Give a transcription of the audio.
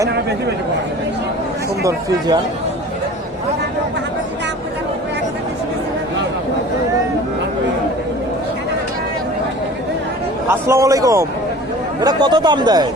সুন্দর ফ্রিজিয়ান। আসসালামু আলাইকুম, এটা কত দাম দেয়?